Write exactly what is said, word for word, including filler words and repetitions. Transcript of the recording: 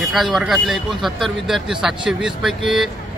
एकाच वर्गातले एकोणसत्तर विद्यार्थी सातशे वीस पैकी.